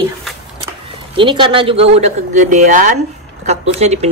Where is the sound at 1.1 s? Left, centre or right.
Centre.